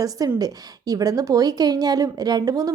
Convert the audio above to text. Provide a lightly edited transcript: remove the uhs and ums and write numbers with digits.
ഡ്രസ്സുണ്ട്. ഇവിടെ നിന്ന് പോയി കഴിഞ്ഞാലും 2-3.